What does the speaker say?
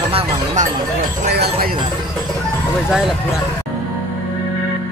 माग माग माग माग पुरा यायला पाहिजे. जायला पुरा.